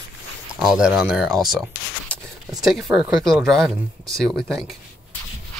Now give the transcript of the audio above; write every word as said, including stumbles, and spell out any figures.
All that on there also. Let's take it for a quick little drive and see what we think.